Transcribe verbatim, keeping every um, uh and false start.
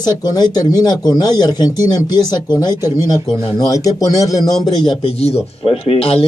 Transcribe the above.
Con A y termina con A, y Argentina empieza con A y termina con A. No, hay que ponerle nombre y apellido. Pues sí.